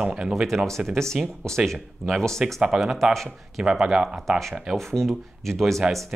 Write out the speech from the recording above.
É 99,75, ou seja, não é você que está pagando a taxa, quem vai pagar a taxa é o fundo, de R$ 2,75.